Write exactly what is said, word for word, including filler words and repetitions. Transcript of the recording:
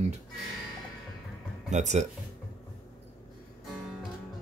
That's it.